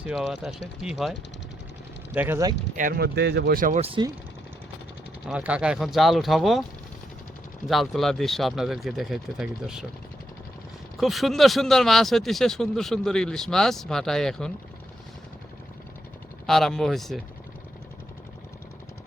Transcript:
বাতাসে কি হয় দেখা যাক। এর মধ্যে এই যে বসে পড়ছি, আমার কাকা এখন জাল উঠাবো, জাল তোলার দৃশ্য আপনাদেরকে দেখাইতে থাকি দর্শক। খুব সুন্দর সুন্দর মাছ হইতেছে, সুন্দর সুন্দর ইলিশ মাছ ভাটায় এখন আরম্ভ হয়েছে।